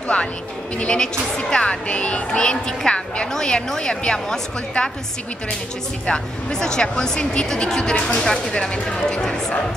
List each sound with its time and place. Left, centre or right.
0.1 s a woman's voice: centre
6.0 s a woman's voice: centre
8.2 s a woman's voice: centre